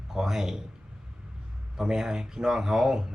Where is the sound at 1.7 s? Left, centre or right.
Centre.